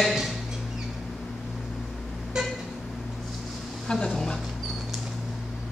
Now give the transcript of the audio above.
看得懂吗？